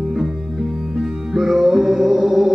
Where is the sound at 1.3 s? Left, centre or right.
Centre.